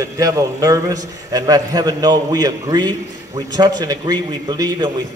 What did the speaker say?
The devil nervous and let heaven know we agree, we touch and agree, we believe, and we